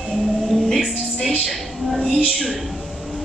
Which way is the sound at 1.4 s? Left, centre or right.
Centre.